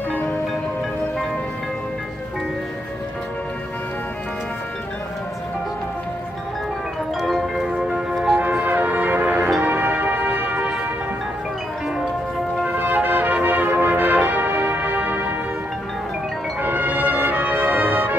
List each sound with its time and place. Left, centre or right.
7.2 s marimba: centre
7.7 s music: right
8.1 s music: centre
8.4 s music: right
12.6 s music: right
16.6 s music: right